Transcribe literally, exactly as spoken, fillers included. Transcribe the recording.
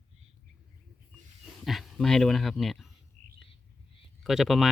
อ่ะมาให้ดูนะครับเนี่ย ก็จะประมาณ